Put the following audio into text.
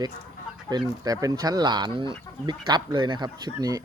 แต่เป็นชั้นหลานบิ๊กกัปเลยนะครับ ชุดนี้